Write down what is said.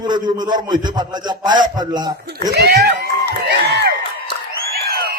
विरोधी उमेदवार मोहिते पाटलाच्या पाया पडला. हे पश्चिम भागाला.